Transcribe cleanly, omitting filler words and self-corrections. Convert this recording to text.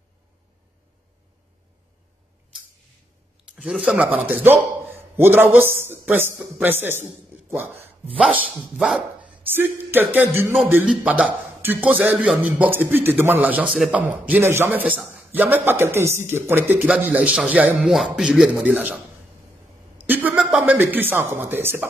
Je referme la parenthèse. Donc, Ouedraogo, princesse, quoi, va, si quelqu'un du nom de Pada, tu causes avec lui en inbox et puis il te demande l'argent, ce n'est pas moi. Je n'ai jamais fait ça. Il n'y a même pas quelqu'un ici qui est connecté qui va dire il a échangé avec moi, puis je lui ai demandé l'argent. Il ne peut même pas même écrire ça en commentaire. C'est pas